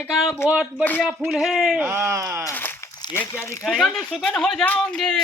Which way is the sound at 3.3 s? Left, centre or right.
Left.